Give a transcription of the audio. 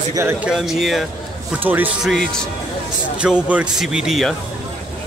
You gotta come here, Pretoria Street, Joburg CBD, huh?